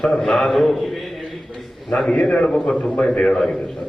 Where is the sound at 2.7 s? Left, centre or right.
Left.